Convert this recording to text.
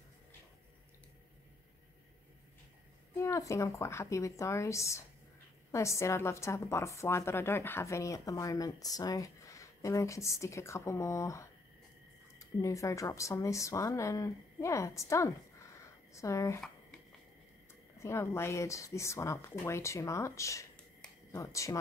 Yeah, I think I'm quite happy with those. Like I said, I'd love to have a butterfly, but I don't have any at the moment, so maybe I can stick a couple more Nuvo drops on this one, and yeah, it's done. So I think I layered this one up way too much. Got too much.